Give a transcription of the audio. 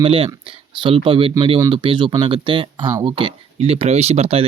ಆಮೇಲೆ ಸ್ವಲ್ಪ ವೇಟ್ ಮಾಡಿ, ಒಂದು ಪೇಜ್ ಓಪನ್ ಆಗುತ್ತೆ. ಹಾಂ, ಓಕೆ, ಇಲ್ಲಿ ಪ್ರವೇಶ ಬರ್ತಾ ಇದೆ.